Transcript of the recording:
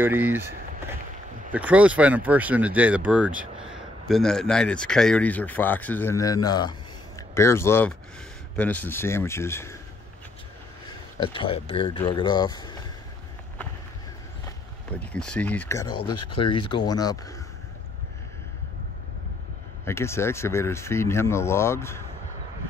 Coyotes. The crows find them first during the day, the birds. Then at night it's coyotes or foxes, and then bears love venison sandwiches. That's probably a bear drug it off. But you can see he's got all this clear. He's going up. I guess the excavator's feeding him the logs.